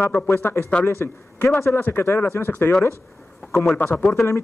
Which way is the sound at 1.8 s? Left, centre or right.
Left.